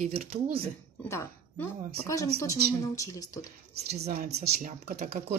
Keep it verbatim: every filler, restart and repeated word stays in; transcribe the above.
Виртуозы. Да. Ну, Ну, во всяком покажем то, чему мы случае. Научились тут. Срезается шляпка. Так аккуратно.